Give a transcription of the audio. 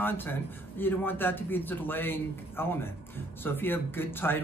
Content, you don't want that to be the delaying element. So if you have good titles,